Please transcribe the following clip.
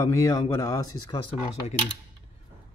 Come here, I'm gonna ask his customer so I can.